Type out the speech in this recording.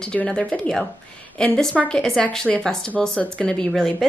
To do another video. And this market is actually a festival, so it's going to be really busy.